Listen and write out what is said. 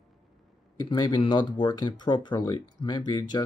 It may be not working properly. Maybe it just